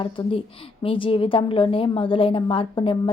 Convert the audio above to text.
మారుతుంది. మీ జీవితంలోనే మొదలైన మార్పు నెమ్మది.